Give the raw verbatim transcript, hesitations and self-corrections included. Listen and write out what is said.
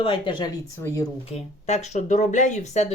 Давайте жаліть свої руки. Так що доробляю все до.